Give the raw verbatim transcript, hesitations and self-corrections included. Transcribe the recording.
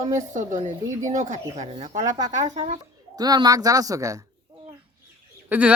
গরমের শোধনে দুই দিনও খাতে পারে না, কলা পাকাও সারা। তুমি আর মাক জ্বালাচ্ছ কে? এই যে।